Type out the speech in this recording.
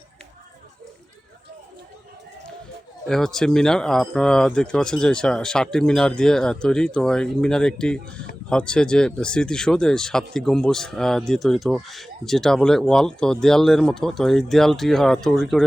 এ হচ্ছে মিনার। আপনারা দেখতে পাচ্ছেন যে 7টি মিনার দিয়ে তৈরি। তো এই মিনার একটি হচ্ছে যে স্মৃতিসৌধ, এই 7টি গম্বুজ দিয়ে তৈরি। তো যেটা বলে ওয়াল, তো দেয়ালের মতো। তো এই দেয়ালটি তৈরি করে।